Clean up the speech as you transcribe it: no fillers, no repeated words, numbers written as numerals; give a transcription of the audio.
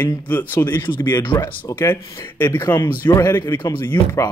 so the issues can be addressed, okay? It becomes your headache, it becomes a you problem.